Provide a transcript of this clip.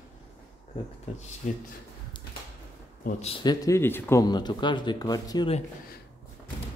Как-то свет. Вот свет, видите, комнату каждой квартиры.